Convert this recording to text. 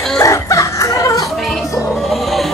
Touch me.